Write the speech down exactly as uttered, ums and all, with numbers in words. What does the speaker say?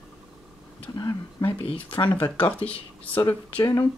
I don't know, maybe front of a gothic sort of journal.